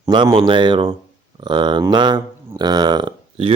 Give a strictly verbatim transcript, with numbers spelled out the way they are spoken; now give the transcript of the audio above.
На Monero, е, на е,